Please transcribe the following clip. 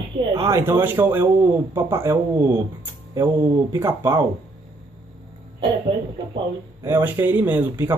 Que é. Ah, então eu acho que é o Pica-Pau. É, parece Pica-Pau. É, eu acho que é ele mesmo, Pica.